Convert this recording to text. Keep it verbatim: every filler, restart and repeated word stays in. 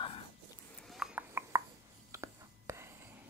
Okay.